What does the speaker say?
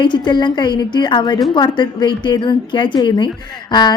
കഴിച്ചിട്ടെല്ലാം കഴിഞ്ഞിട്ട് അവരും പുറത്ത് വെയിറ്റ് ചെയ്ത് നിൽക്കുക ചെയ്യുന്നത്.